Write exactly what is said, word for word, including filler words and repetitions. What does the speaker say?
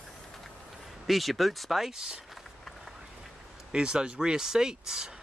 There's your boot space. There's those rear seats.